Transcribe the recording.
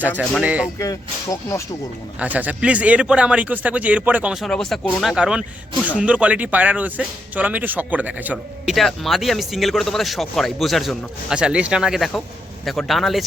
আচ্ছা, মানে কাউকে শখ নষ্ট করবো না। আচ্ছা, প্লিজ এরপরে আমার রিকোয়েস্ট থাকবে যে এরপরে কম সমের ব্যবস্থা করো না, কারণ খুব সুন্দর কোয়ালিটি পায়রা রয়েছে। চলো আমি একটু শখ করে দেখাই, চলো। এটা মাদি আমি সিঙ্গেল করে তোমাদের শখ করাই বোঝার জন্য। আচ্ছা, লেজ ডানা আগে দেখাও, দেখো ডানা লেজ।